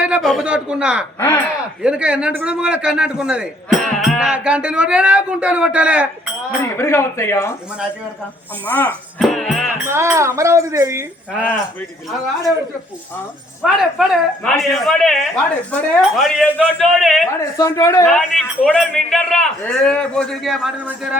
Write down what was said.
ఇట్లా పప్పు తోటుకున్నా, వెనుక ఎన్నంటుకున్నా ముంగల కన్ను అంటుకున్నది. నా గంటలు కొట్టానా గుంటలు కొట్టాలే. మరి ఎవరు కావచ్చయ్యా? అమ్మా. అమ్మా అమరావతి దేవి. వాడెవడు చెప్పు, వాడెవ్వడే? వాడు ఎవడే? వాడెవ్వడే? వాడు ఏదోటోడే? వాడు ఎస్సంటోడే? వాడి కోడలు మిండర్రా. ఏ భోజనకే మాటలు మంచిగా.